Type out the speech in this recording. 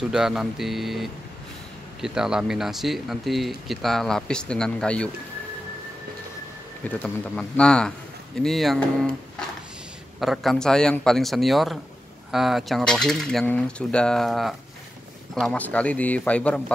Sudah nanti kita laminasi, nanti kita lapis dengan kayu gitu teman-teman. Nah, ini yang rekan saya yang paling senior, Chang Rohim, yang sudah lama sekali di fiber,